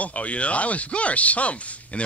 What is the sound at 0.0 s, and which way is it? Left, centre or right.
Speech, left.